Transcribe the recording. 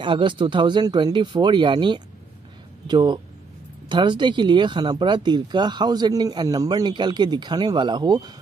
अगस्त 2024 यानी जो थर्सडे के लिए खानापारा तीर का house ending and number निकाल के दिखाने वाला हो।